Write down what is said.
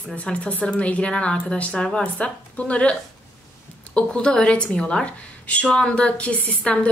Hani tasarımla ilgilenen arkadaşlar varsa bunları okulda öğretmiyorlar. Şu andaki sistemde.